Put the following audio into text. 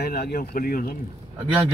آهن اڳيان کلي ويندو نه. اڳيان.